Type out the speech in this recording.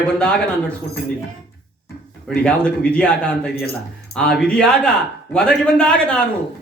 ಬಂದಾಗ ನಾನು ನಡ್ಸ್ಕೊಡ್ತೀನಿ ನಿನ್ನ. ನೋಡಿ, ಯಾವುದಕ್ಕೂ ವಿಧಿಯಾಟ ಅಂತ ಇದೆಯಲ್ಲ, ಆ ವಿಧಿಯಾಟ ಒದಗಿ ಬಂದಾಗ ನಾನು.